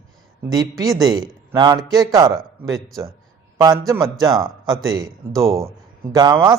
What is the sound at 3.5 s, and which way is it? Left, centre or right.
A man's voice, centre.